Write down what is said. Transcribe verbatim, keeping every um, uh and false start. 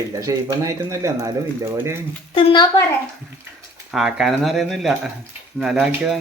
ഇല്ല, ഷേപ്പൊന്നും ആയിട്ടൊന്നുമില്ല, എന്നാലും ഇല്ല പോലെ. തിന്നാ പോരെ? ആക്കാനൊന്നും അറിയുന്നില്ല, എന്നാലും ആക്കിയതാണ്.